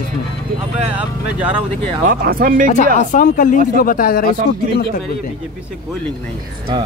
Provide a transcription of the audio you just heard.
अब मैं जा रहा हूँ, देखिए आप आसाम में। अच्छा, आसाम का लिंक जो बताया जा रहा है इसको कितना तक बोलते हैं? बीजेपी से कोई लिंक नहीं है।